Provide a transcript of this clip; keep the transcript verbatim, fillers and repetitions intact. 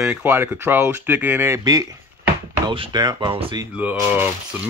Quality control sticker in that bit. No stamp. I don't see little uh, cement.